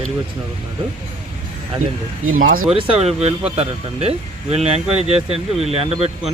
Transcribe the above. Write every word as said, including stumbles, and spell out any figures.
వెలుగు వచ్చినాడు ఉన్నాడు. అదండి. ఈ మాస ఒరిస్సా వెళ్ళి- వెళ్ళిపోతారటండి. వీళ్ళని ఎంక్వైరీ చేస్తే అంటే వీళ్ళు ఎండబెట్టుకొని.